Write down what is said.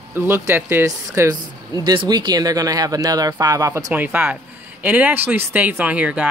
Looked at this because this weekend they're going to have another 5 off of 25. And it actually states on here, guys.